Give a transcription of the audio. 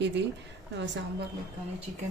ఇది సాంబార్లో కానీ చికెన్.